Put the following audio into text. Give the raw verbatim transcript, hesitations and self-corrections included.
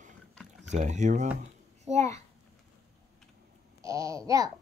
Is that Hero? Yeah. Uh, no.